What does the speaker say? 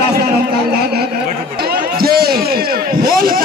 जे whole.